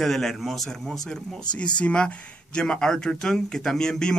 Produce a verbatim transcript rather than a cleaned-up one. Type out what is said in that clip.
De la hermosa, hermosa, hermosísima Gemma Arterton, que también vimos.